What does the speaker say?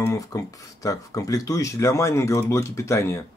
В комплектующие для майнинга, вот блоки питания.